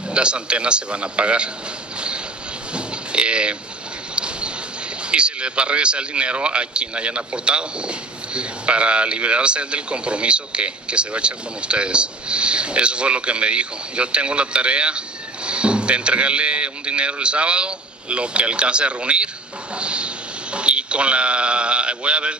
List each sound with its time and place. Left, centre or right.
0.1 s a man's voice: right
2.0 s vehicle: right
2.7 s a sound: right
5.0 s a man's voice: right